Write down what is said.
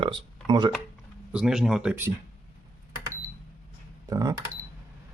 Зараз. Може, з нижнього Type-C. Так.